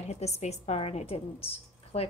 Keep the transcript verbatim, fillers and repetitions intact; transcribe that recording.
I hit the space bar and it didn't click.